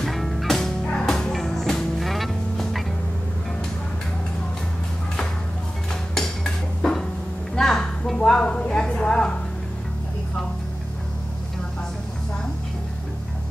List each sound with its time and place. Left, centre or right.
0.0 s music: centre
0.6 s music: centre
6.1 s dishes: centre
7.5 s music: centre
8.5 s a sound: left